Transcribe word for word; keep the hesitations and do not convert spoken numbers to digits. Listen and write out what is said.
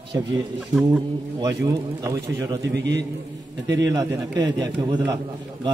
ཞབས ཀྱི ཞུ བ ཞུ ཟླ བ ཆོས ཆོས ར དུ བི གི तेरी ला देना पे दिया फिर बदला।